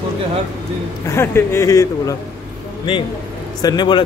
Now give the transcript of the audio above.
हर दिन। ये तो बोला नहीं, सर ने बोला।